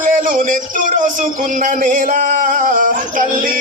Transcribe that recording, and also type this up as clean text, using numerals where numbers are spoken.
నెత్తురోసుకున్న నేల తల్లి.